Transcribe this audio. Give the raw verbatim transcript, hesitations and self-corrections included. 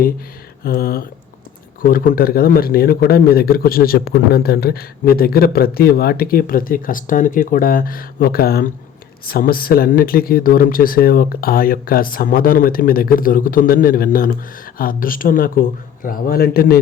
కోరుకుంటారు కదా. మరి నేను కూడా మీ దగ్గరకు వచ్చి నేను చెప్పుకుంటున్నాను తండ్రి, మీ దగ్గర ప్రతి వాటికి ప్రతి కష్టానికి కూడా ఒక సమస్యలన్నిటికీ దూరం చేసే ఒక ఆ యొక్క సమాధానం అయితే మీ దగ్గర దొరుకుతుందని నేను విన్నాను. ఆ అదృష్టం నాకు రావాలంటే నేను.